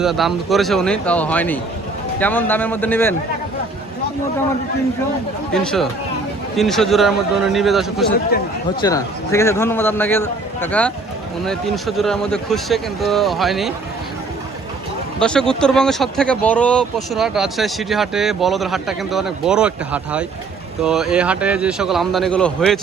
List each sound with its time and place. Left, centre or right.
0.0 s speech: centre
5.5 s speech: centre
8.3 s speech: left
8.8 s a man's voice: centre
15.2 s speech: centre